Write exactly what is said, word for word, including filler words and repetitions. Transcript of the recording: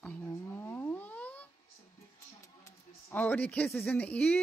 Oh, oh, the kisses in the ear.